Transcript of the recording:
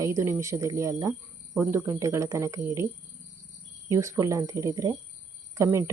5 ನಿಮಿಷದಲ್ಲಿ ಅಲ್ಲ, 1 ಗಂಟೆಗಳ ತನಕ ಇಡಿ. ಯೂಸ್ಫುಲ್ ಅಂತ ಹೇಳಿದರೆ ಕಮೆಂಟ್.